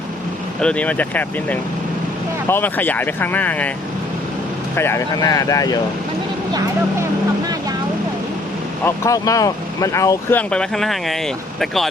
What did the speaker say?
แล้วรุ่นนี้มันจะแคบนิดนึง แคบ เพราะมันขยายไปข้างหน้าไง ขยายไปข้างหน้าได้อยู่ มันไม่ได้ขยายเราแค่มันทำหน้ายาวเฉย เอาเข้ามามันเอาเครื่องไปไว้ข้างหน้าไง แต่ก่อน